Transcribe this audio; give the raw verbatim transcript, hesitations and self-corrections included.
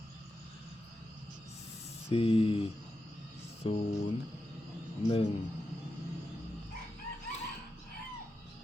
สี่ ศูนย์ หนึ่ง